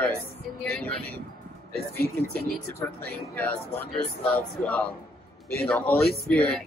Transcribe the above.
In your name, as we continue to proclaim God's wondrous love to all. May the Holy Spirit